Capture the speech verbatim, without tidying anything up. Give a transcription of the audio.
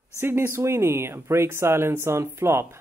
Sydney Sweeney breaks silence on flop.